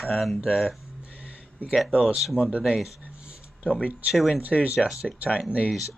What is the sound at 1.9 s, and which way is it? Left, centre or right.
Speech, right.